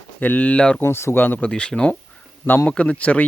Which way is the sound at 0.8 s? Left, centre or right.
Left.